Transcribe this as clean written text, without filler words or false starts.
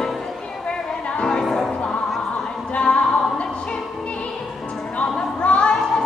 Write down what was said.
Here in a hurry, so climb down the chimney, turn on the brightest.